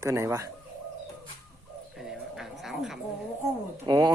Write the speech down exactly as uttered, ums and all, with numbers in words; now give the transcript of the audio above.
ตัวไหนวะ อะไรวะอ่างสามคำ โอ้